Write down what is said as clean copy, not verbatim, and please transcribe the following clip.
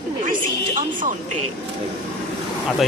Received on PhonePe. आता.